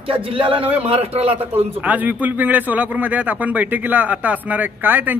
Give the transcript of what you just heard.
अख्ख्या जिल्ह्याला नव्हे, महाराष्ट्राला आता कळून चुकलं. आज विपुल पिंगळे सोलापूरमध्ये आहेत, आपण बैठकीला आता असणार आहे, काय त्यांची?